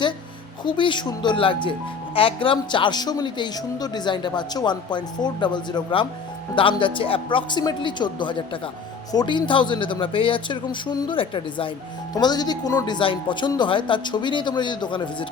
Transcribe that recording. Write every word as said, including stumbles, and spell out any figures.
খুবই সুন্দর লাগছে। এক গ্রাম চারশো মিলিতে এই সুন্দর ডিজাইনটা পাচ্ছ one point four double zero gram। দাম যাচ্ছে অ্যাপ্রক্সিমেটলি চোদ্দো হাজার টাকা। ফোরটিন থাউজেন্ডে তোমরা পেয়ে যাচ্ছ এরকম সুন্দর একটা ডিজাইন। তোমাদের যদি কোনো ডিজাইন পছন্দ হয়, তার ছবি নিয়ে তোমরা যদি দোকানে ভিজিট।